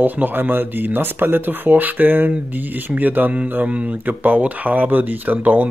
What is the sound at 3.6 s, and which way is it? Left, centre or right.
Speech, right.